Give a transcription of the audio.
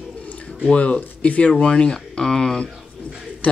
Well, if you're running